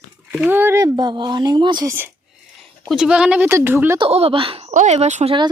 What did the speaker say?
ওরে বাবা, অনেক মাছ হয়েছে। কচু বাগানের ভিতর ঢুকলে তো, ও বাবা, ও এবার শসা গাছ।